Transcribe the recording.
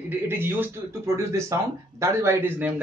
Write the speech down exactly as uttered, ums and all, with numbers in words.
It, it is used to, to produce this sound. That is why it is named.